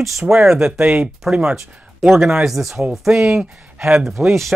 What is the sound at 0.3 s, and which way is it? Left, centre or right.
Speech, centre.